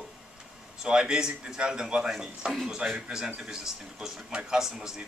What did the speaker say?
So I basically tell them what I need because I represent the business team, because my customers need.